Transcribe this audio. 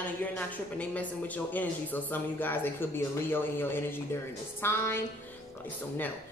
You're not tripping. They messing with your energy. So some of you guys, it could be a Leo in your energy during this time. So no.